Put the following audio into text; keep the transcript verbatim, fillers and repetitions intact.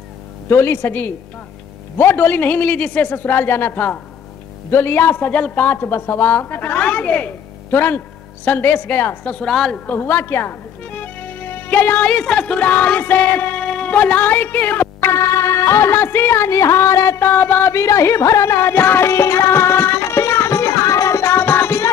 डोली सजी, वो डोली नहीं मिली जिससे ससुराल जाना था। डोलिया सजल कांच बसवा, तुरंत संदेश गया ससुराल। तो हुआ क्या कि आई ससुराल से बोलाई की और लसिया निहार ताबा भी रही भरना जारिया।